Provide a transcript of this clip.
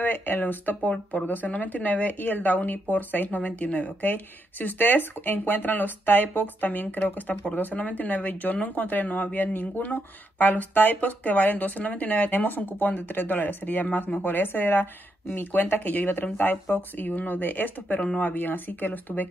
El Unstoppable por $12.99 y el Downy por $6.99, ¿ok? Si ustedes encuentran los Tide Pods, también creo que están por $12.99. Yo no encontré, no había ninguno. Para los Tide Pods que valen $12.99, tenemos un cupón de $3. Sería más mejor. Esa era mi cuenta, que yo iba a traer un Tide Pods y uno de estos, pero no habían, así que los tuve.